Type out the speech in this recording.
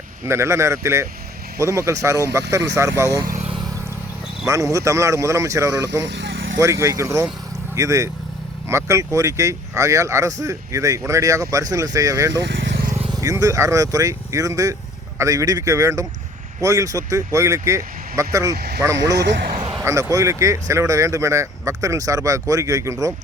இந்த நல்ல நேரத்திலே பொதுமக்கள் சார்பாகவும் பக்தர்கள் சார்பாகவும் மாண்புமிகு தமிழ்நாடு முதலமைச்சர் அவர்களுக்கும் கோரிக்கை வைக்கின்றோம். இது மக்கள் கோரிக்கை. ஆகையால் அரசு இதை உடனடியாக பரிசீலனை செய்ய வேண்டும். இந்து அறநிலையத்துறை இருந்து அதை விடுவிக்க வேண்டும். கோயில் சொத்து கோயிலுக்கே, பக்தர்கள் பணம் முழுவதும் அந்த கோயிலுக்கே செலவிட வேண்டும் என பக்தர்கள் சார்பாக கோரிக்கை வைக்கின்றோம்.